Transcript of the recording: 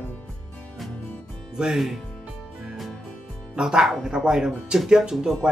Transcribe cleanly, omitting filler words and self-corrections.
về đào tạo người ta quay đâu, mà trực tiếp chúng tôi quay.